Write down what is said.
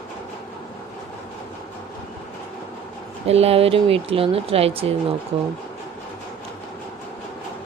എല്ലാവരും വീട്ടിലൊന്ന് ട്രൈ ചെയ്ത് നോക്കൂ.